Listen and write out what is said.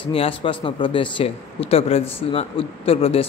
આસપાસનો પ્રદેશ છે ઉત્તર પ્રદેશમાં.